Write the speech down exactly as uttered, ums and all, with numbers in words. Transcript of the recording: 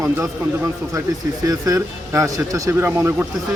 Conserve consumer society CCS এর আহ, স্বেচ্ছাসেবীরা মনে করতেছি।